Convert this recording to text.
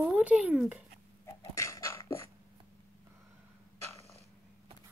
Recording.